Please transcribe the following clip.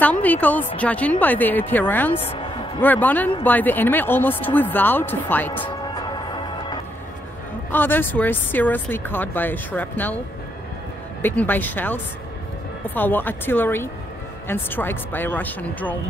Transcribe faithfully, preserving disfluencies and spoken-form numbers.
Some vehicles, judging by their appearance, were abandoned by the enemy almost without a fight. Others were seriously caught by shrapnel, beaten by shells of our artillery and strikes by Russian drones.